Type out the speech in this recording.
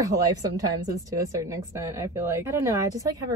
Life sometimes is to a certain extent. I feel like, I don't know, I just like have a